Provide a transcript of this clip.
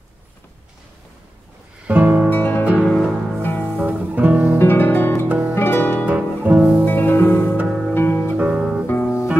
(no speech)